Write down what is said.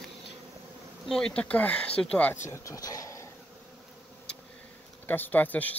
Ну і така ситуація тут. Така ситуація.